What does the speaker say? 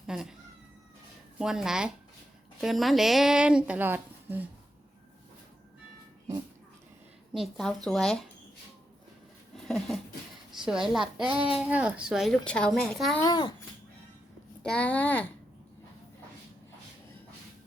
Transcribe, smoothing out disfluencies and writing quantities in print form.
นั่นน่ะ ม่วนหลาย ตื่นมาเล่นตลอด นี่สาวสวย สวยหลับแล้ว สวยลูกสาวแม่ค่ะ จ้า